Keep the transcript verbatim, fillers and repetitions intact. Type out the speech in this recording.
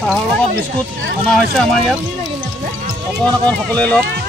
চাহৰ লগত বিস্কুট অনা হৈছে আমাৰ ইয়াত। অকণমান অকণমান সকলোৱে লওক।